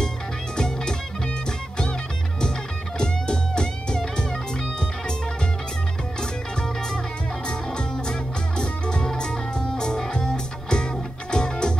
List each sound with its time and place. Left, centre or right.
0.6 s music: centre
3.0 s music: left
7.4 s music: left